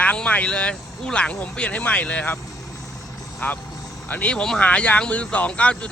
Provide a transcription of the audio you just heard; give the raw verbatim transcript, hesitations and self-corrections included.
ยางใหม่เลยคู่หลังผมเปลี่ยนให้ใหม่เลยครับ ครับ อันนี้ผมหายางมือสองเก้า